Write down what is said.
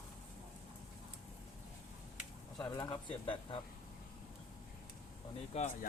เอาใส่ไปแล้วครับ เสียบแบตครับ ตอนนี้ก็